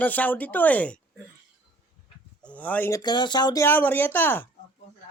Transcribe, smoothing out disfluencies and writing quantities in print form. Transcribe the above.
Ng Saudi to eh. Ah, ingat ka sa Saudi ha, Marieta. Opo,.